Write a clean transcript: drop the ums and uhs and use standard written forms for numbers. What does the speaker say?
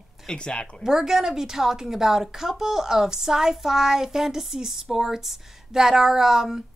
Exactly. We're going to be talking about a couple of sci-fi fantasy sports that are,